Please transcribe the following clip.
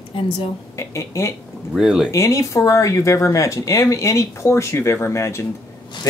Enzo. Really? Any Ferrari you've ever imagined, any Porsche you've ever imagined,